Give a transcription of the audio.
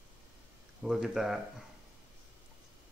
Look at that.